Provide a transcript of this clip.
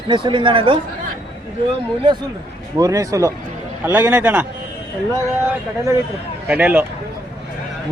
ಎಷ್ಟನೇ ಸೂಲಿಂದ ಅಣ್ಣ ಇದು? ಇದು ಮೂರನೇ ಸೂಲ್. ಮೂರನೇ ಸೂಲು. ಅಲ್ಲಾಗೇನೈತಣ್ಣ? ಎಲ್ಲ ಕಡೆಲಾಗ ಐತ್ರಿ. ಕಡೆಯಲ್ಲು.